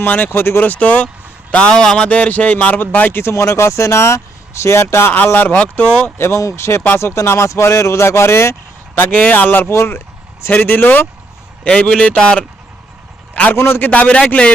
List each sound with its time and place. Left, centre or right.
0.0 s speech: left
0.6 s speech: left
1.7 s speech: centre
2.0 s speech: left
3.3 s speech: left
5.1 s speech: left
9.0 s speech: left
10.5 s speech: left
11.6 s a man's voice: centre
13.3 s a man's voice: left
13.6 s speech: left
13.9 s speech: left